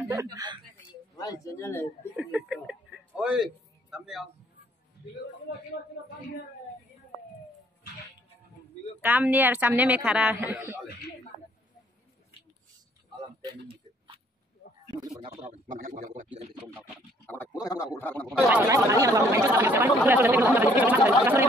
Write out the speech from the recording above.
My channel है। ओए, सामने आओ। Come near, सामने में खड़ा।